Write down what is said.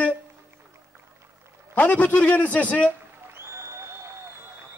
Hani Pütürge'nin sesi?